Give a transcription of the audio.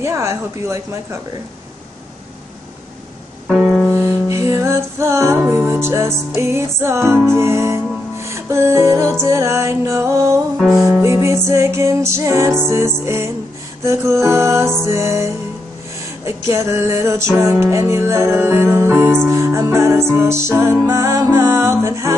Yeah, I hope you like my cover. Here I thought we would just be talking, but little did I know we'd be taking chances in the closet. I get a little drunk and you let a little loose. I might as well shut my mouth and have.